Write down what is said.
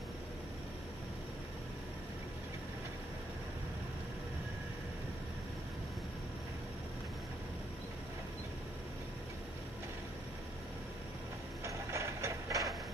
(no speech)